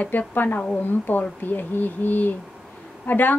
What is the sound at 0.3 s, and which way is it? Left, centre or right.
A woman's voice, left.